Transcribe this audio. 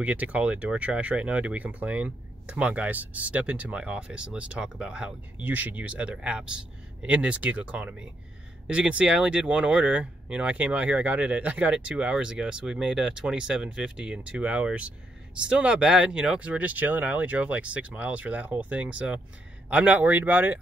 We get to call it DoorTrash right now. Do we complain? Come on, guys, step into my office and let's talk about how you should use other apps in this gig economy. As you can see, I only did one order. You know, I came out here, I got it 2 hours ago, so we made a $27.50 in 2 hours. Still not bad, you know, because we're just chilling. I only drove like 6 miles for that whole thing, so I'm not worried about it.